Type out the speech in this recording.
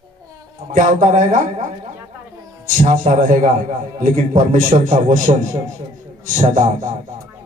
क्या होता रहेगा? जाता रहेगा। लेकिन परमेश्वर का वचन सदा।